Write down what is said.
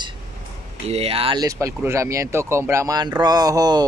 Ideales para el cruzamiento con Brahman rojo.